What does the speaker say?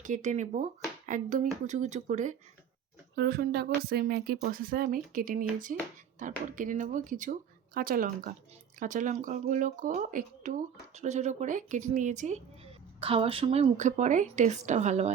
কেটে নেব একদমই কুচু কুচু করে। রসুনটাকেও সেম একই প্রসেসে আমি কেটে নিয়েছি। তারপর কেটে নেব কিছু কাঁচা লঙ্কা। কাঁচা লঙ্কাগুলোকেও একটু ছোটো ছোটো করে কেটে নিয়েছি। খাওয়ার সময় মুখে পড়ে, টেস্টটা ভালো হয়।